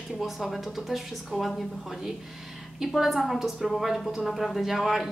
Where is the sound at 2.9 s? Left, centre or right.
Centre.